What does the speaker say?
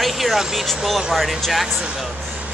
Right here on Beach Boulevard in Jacksonville.